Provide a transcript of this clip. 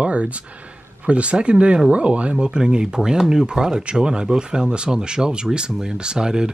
Cards. For the second day in a row, I am opening a brand new product. Joe and I both found this on the shelves recently and decided